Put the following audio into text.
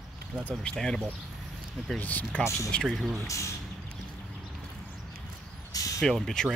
That's understandable. I think there's some cops in the street who are feeling betrayed.